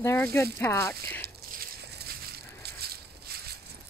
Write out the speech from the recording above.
They're a good pack.